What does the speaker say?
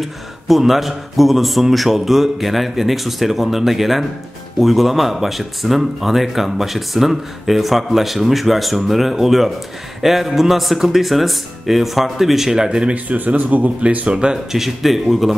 Bunlar Google'un sunmuş olduğu genellikle Nexus telefonlarında gelen uygulama başlatısının, ana ekran başlatısının farklılaştırılmış versiyonları oluyor. Eğer bundan sıkıldıysanız, farklı bir şeyler denemek istiyorsanız Google Play Store'da çeşitli uygulama